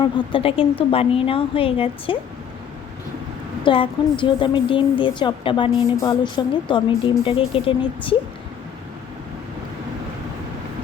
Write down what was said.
আমার ভর্তাটা কিন্তু বানিয়ে নেওয়া হয়ে গেছে। তো এখন যেহেতু আমি ডিম দিয়ে চপটা বানিয়ে নেবো আলুর সঙ্গে, তো আমি ডিমটাকে কেটে নিচ্ছি।